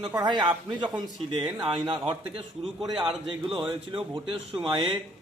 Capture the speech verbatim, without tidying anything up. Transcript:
করা হয়, আপনি যখন ছিলেন আয়না ঘর থেকে শুরু করে আর যেগুলো হয়েছিল ভোটের সময়ে।